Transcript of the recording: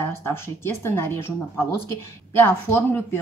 Оставшее тесто нарежу на полоски и оформлю.